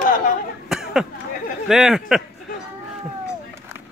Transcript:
There.